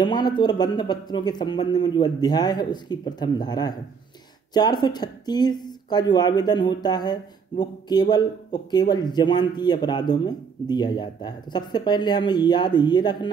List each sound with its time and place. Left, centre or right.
0.0 s speech: centre